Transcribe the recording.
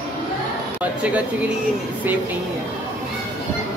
बच्चे कच्चे के लिए सेफ नहीं है।